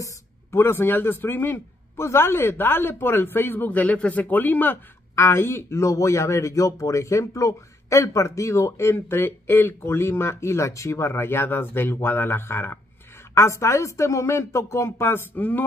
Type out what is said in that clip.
Pura señal de streaming. Pues dale, dale por el Facebook del FC Colima. Ahí lo voy a ver yo, por ejemplo, el partido entre el Colima y las Chivas Rayadas del Guadalajara. Hasta este momento, compas, no